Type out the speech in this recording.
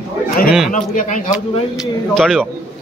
ଚଳିବ।